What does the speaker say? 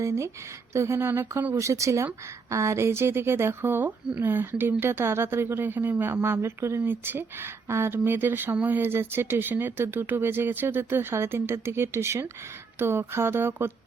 তো এখানে অনেকক্ষণ বসেছিলাম। আর এই যে এদিকে দেখো ডিমটা তাড়াতাড়ি করে এখানে মামলেট করে নিচ্ছি। আর মেয়েদের সময় হয়ে যাচ্ছে টিউশনে, তো 2টো বেজে গেছে, ওদের তো 3:30টার দিকে টিউশন। তো খাওয়া দাওয়া।